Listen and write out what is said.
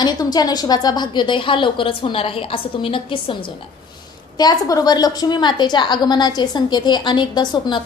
आणि तुमच्या नशिबाचा भाग्योदय हा लवकरच होणार आहे असं तुम्ही नक्कीच समजून. त्याचबरोबर लक्ष्मी मातेच्या आगमनाचे संकेत हे अनेकदा स्वप्नात.